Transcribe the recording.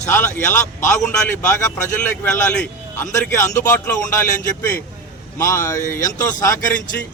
చాలా ఎలా బాగుండాలి, బాగా ప్రజల్లోకి వెళ్ళాలి, అందరికీ అందుబాటులో ఉండాలి అని చెప్పి మా ఎంతో సహకరించి.